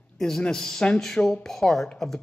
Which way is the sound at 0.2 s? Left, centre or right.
Centre.